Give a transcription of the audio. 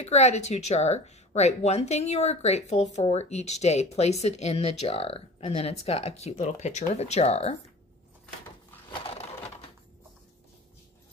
Gratitude jar. Write one thing you are grateful for each day. Place it in the jar. And then it's got a cute little picture of a jar.